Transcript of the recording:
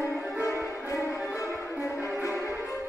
(no speech)